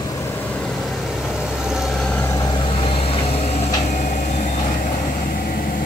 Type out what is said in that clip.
(no speech)